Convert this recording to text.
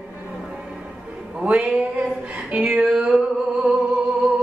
With you.